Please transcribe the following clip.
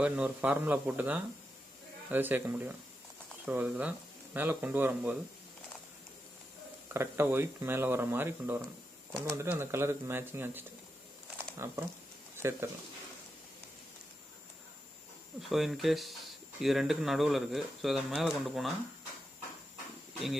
இன்னொரு ஃபார்முலா போட்டு தான் அதை சேர்க்க முடியும். ஸோ அதுக்கு தான் மேலே கொண்டு வரும்போது கரெக்டாக ஒயிட் மேலே வர்ற மாதிரி கொண்டு வரணும். கொண்டு வந்துட்டு அந்த கலருக்கு மேட்சிங் வச்சுட்டு அப்புறம் சேர்த்துடலாம். So in case இது ரெண்டுக்கும் நடுவில் இருக்குது. ஸோ அதை மேலே கொண்டு போனால் இங்கே.